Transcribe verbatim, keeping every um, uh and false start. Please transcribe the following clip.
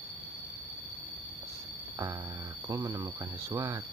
Aku menemukan sesuatu.